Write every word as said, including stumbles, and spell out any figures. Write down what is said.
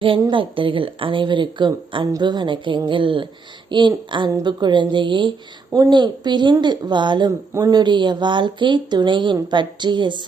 என் பக்தர்கள் அனைவருக்கும் அன்பு வணக்கங்கள். என் அன்பு குழந்தையே, உன்னை பிரிந்து வாழும் உன்னுடைய வாழ்க்கை துணையின் பற்றிய.